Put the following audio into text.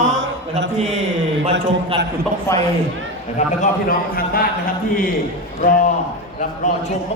นะครับที่มาชมการจุดบั้งไฟนะครับแล้วก็พี่น้องทางบ้านนะครับที่รอชม.